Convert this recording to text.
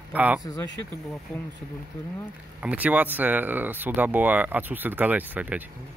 Позиция защиты была полностью удовлетворена. А мотивация суда была отсутствие доказательств опять?